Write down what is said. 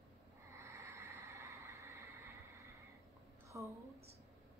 Hold.